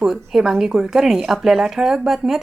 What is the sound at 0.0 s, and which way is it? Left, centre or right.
Speech, centre.